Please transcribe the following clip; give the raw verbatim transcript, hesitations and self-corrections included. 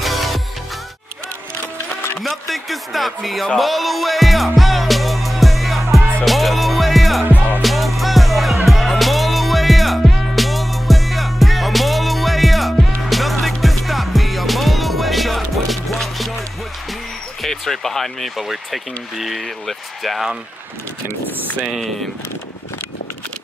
Nothing can stop me. I'm all the way up. So all the way up. I'm all the way up. I'm all the way up. Nothing can stop me. I'm all the way up. What you want, show what you need. Kate's right behind me, but we're taking the lift down. Insane.